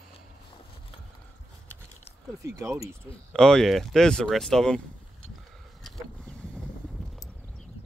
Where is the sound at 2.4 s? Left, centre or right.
Right.